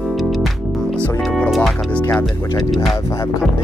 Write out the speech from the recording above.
So you can put a lock on this cabinet, which I do have. I have a combination.